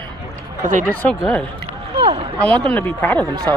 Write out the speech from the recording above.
Because they did so good. I want them to be proud of themselves.